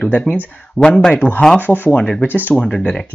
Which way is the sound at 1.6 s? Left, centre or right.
Left.